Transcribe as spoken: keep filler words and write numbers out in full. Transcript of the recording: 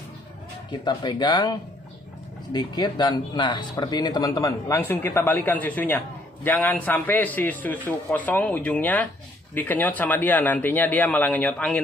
Kita pegang sedikit dan nah seperti ini teman-teman. Langsung kita balikan susunya. Jangan sampai si susu kosong ujungnya dikenyot sama dia, nantinya dia malah ngenyot angin.